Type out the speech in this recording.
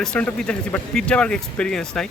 রেস্টুরেন্টে পিৎজা খেয়েছি, but pizza burger experience নাই।